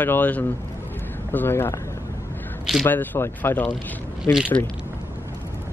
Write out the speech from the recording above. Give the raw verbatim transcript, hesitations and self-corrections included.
Five dollars and that's what I got. You buy this for like five dollars, maybe three.